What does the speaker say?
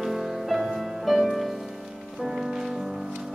(no speech)